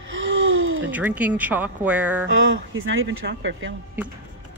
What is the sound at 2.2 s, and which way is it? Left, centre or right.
Speech, right.